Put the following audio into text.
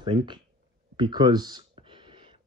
Think, because